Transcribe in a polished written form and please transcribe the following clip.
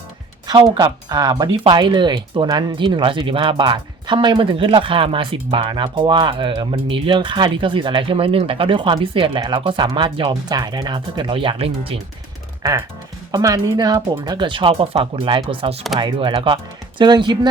เข้ากับBuddyfight เลยตัวนั้นที่ 145 บาททำไมมันถึงขึ้นราคามา 10 บาทนะ เพราะว่าเออมันมีเรื่องค่าลิขสิทธิ์อะไรขึ้นมานิดนึง แต่ก็ด้วยความพิเศษแหละ เราก็สามารถยอมจ่ายได้นะครับ ถ้าเกิดเราอยากเล่นจริงๆ อ่ะ ประมาณนี้นะครับผม ถ้าเกิดชอบก็ฝากกดไลค์ กด subscribe ด้วย แล้วก็เจอกันคลิปหน้า